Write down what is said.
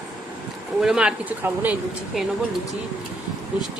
ও বলে মা আর কিছু খাবো না, এই লুচি খেয়ে নেবো, লুচি মিষ্টি।